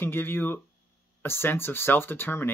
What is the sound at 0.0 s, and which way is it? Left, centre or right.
Speech, left.